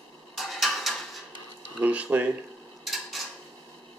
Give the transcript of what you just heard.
Loosely.